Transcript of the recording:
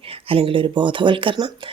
അല്ലെങ്കിൽ ഒരു ബോധവൽക്കരണം.